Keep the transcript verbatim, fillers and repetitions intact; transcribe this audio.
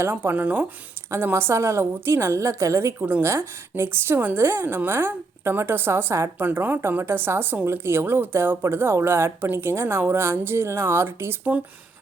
இதெல்லாம் பண்ணணும். அந்த மசாலாவில் ஊற்றி நல்லா கிளறி கொடுங்க. நெக்ஸ்ட்டு வந்து நம்ம tomato sauce add பண்ணுறோம். டொமேட்டோ சாஸ் உங்களுக்கு எவ்வளோ தேவைப்படுதோ அவ்வளோ ஆட் பண்ணிக்கோங்க. நான் ஒரு அஞ்சு இல்லைனா ஆறு டீஸ்பூன்.